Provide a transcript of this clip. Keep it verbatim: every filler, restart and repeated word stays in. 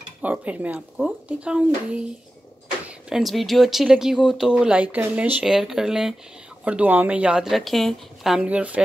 और फिर मैं आपको दिखाऊंगी। फ्रेंड्स, वीडियो अच्छी लगी हो तो लाइक कर लें, शेयर कर लें और दुआ में याद रखें। फैमिली और फ्रेंड्स।